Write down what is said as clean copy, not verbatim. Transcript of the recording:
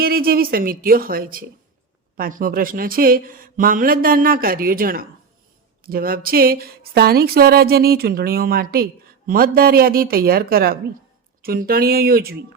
વગેરે જેવી સમિતિઓ હોય છે. પાંચમો પ્રશ્ન છે, મામલતદારના કાર્યો જણાવો. જવાબ છે, સ્થાનિક સ્વરાજ્યની ચૂંટણીઓ માટે મતદાર યાદી તૈયાર કરાવવી, ચૂંટણીઓ યોજવી.